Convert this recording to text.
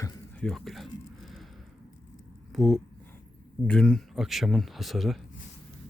Yok ya. Bu dün akşamın hasarı.